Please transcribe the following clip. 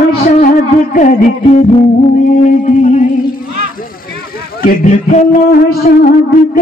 शाद करके रोएगी, कि दिल को शाद।